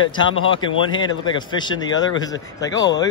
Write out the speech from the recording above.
Tomahawk in one hand, it looked like a fish in the other. It was like, oh,